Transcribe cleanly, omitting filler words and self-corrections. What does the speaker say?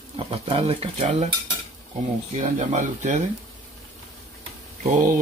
Aplastarla, escacharla, como quieran llamarle ustedes. Todo.